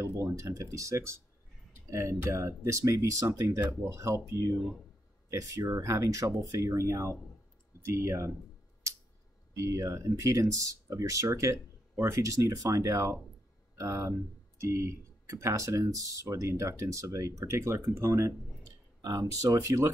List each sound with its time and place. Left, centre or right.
0.0 s speech: right
9.6 s speech: right